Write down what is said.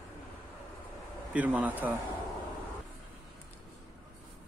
1 manata.